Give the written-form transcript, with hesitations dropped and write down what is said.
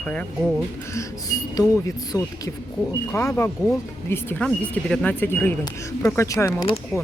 Gold, 100% кава Gold, 200 грам, 219 гривень. Прокачай молоко.